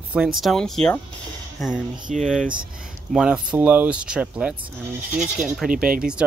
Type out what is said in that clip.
Flintstone here. He is one of Flo's triplets. He is getting pretty big. These